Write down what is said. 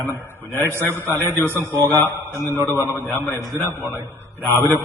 കാരണം കുഞ്ഞാലിക്കുട്ടി സാഹിബ് തലേ ദിവസം പോകാ എന്നോട് പറഞ്ഞപ്പോൾ ഞാൻ പറഞ്ഞു, എന്തിനാ പോണേ, രാവിലെ.